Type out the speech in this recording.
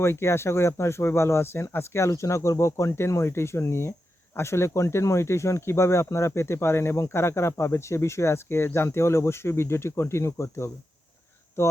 সবাইকে, আশা করি আপনারা সবাই ভালো আছেন। আজকে আলোচনা করব কন্টেন্ট মনিটাইজেশন নিয়ে। আসলে কন্টেন্ট মনিটাইজেশন কিভাবে আপনারা পেতে পারেন এবং কারা কারা পাবেন সে বিষয়ে আজকে জানতে হলে অবশ্যই ভিডিওটি কন্টিনিউ করতে হবে। তো।